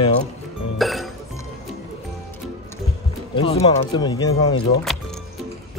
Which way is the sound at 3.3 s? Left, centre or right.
Left.